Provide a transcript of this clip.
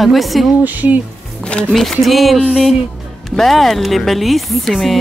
Questi noci, mirtilli, belli, bellissimi.